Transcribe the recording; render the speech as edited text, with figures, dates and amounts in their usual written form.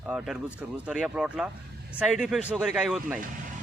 टरबूज, खरबूज, तर या प्लॉटला साईड इफेक्ट्स वगैरे काही होत नाही.